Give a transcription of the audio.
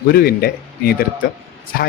ഗുരുവിന്റെ നേതൃത്വം.